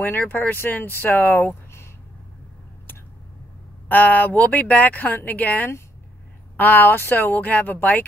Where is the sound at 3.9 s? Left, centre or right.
Left.